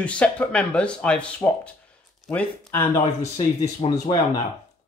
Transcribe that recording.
Two separate members I have swapped with, and I've received this one as well now.